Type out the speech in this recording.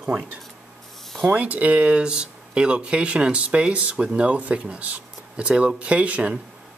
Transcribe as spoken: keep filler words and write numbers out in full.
Point. Point is a location in space with no thickness. It's a location.